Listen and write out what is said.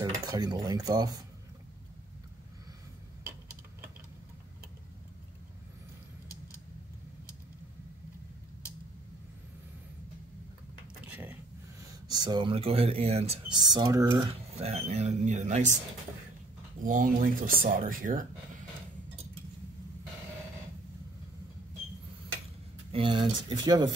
Instead of cutting the length off. Okay, so I'm gonna go ahead and solder that, and I need a nice long length of solder here. And if you have a